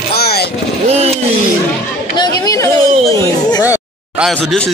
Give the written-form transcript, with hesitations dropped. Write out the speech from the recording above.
All right. No, give me another one, please. All right, so this is.